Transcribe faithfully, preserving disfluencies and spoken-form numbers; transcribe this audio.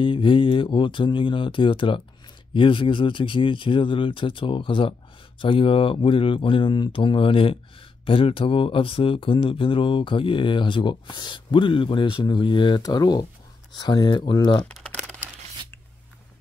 외에 오천 명이나 되었더라. 예수께서 즉시 제자들을 재촉하사 자기가 무리를 보내는 동안에 배를 타고 앞서 건너편으로 가게 하시고 무리를 보내신 후에 따로 산에 올라.